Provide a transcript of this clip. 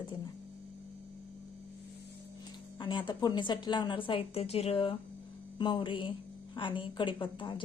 पद्धतीनं. आणि आता फोडणीसाठी लागणारं साहित्य जिरं, मोहरी आणि कढीपत्ता.